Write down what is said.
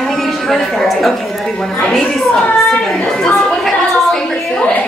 That'd be perfect. Okay, that'd be wonderful. Maybe Savannah. What's his favorite food?